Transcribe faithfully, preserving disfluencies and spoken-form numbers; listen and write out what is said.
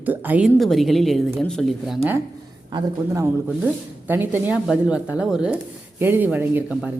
ஐந்து வரிகளில் எழுதுகன்னு சொல்லியிருக்கிறாங்க. அதற்கு வந்து நான் உங்களுக்கு வந்து தனித்தனியாக பதில் வார்த்தால ஒரு எழுதி வழங்கியிருக்கேன் பாருங்கள்.